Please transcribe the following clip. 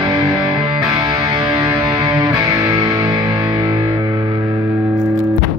(no speech)